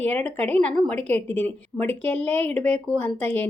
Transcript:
ಎರಡು ಕಡೆ ನಾನು ಮಡಿಕೆ ಇಟ್ಟಿದ್ದೀನಿ. ಮಡಿಕೆಯಲ್ಲೇ ಇಡಬೇಕು ಅಂತ.